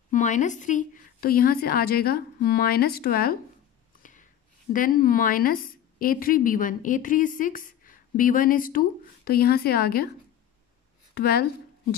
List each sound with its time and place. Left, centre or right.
0.1 s a woman's voice: left
4.0 s whispering: left
4.7 s a woman's voice: left
11.1 s a woman's voice: left